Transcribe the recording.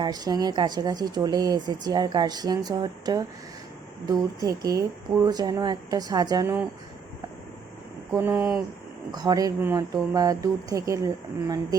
কার্শিয়াংয়ের কাছাকাছি চলে এসেছি। আর কার্শিয়াং শহরটা দূর থেকে পুরো যেন একটা সাজানো কোনো ঘরের মতো, বা দূর থেকে মানে।